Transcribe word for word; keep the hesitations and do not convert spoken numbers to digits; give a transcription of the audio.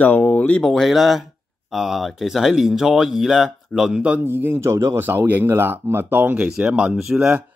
就呢部戲咧，啊，其實喺年初二咧，倫敦已經做咗個首映噶啦。咁啊，當其時咧，聞說咧。